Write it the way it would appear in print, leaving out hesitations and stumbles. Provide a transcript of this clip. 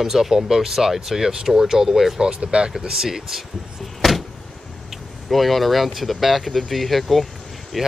Comes up on both sides, so you have storage all the way across the back of the seats. Going on around to the back of the vehicle, you